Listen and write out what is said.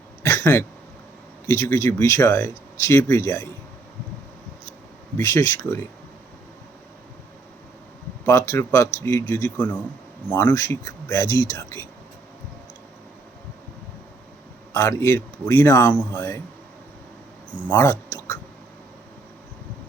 কিছু কিছু বিষয় চেপে যায়, বিশেষ করে পাত্রপাত্রীর যদি কোনো মানসিক ব্যাধি থাকে, আর এর পরিণাম হয় মারাত্মক।